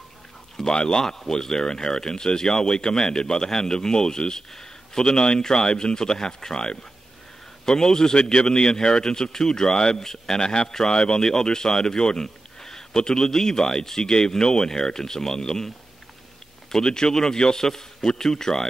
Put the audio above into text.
By lot was their inheritance, as Yahweh commanded by the hand of Moses, for the 9 tribes and for the half-tribe. For Moses had given the inheritance of 2 tribes and a half-tribe on the other side of Jordan. But to the Levites he gave no inheritance among them. For the children of Joseph were 2 tribes.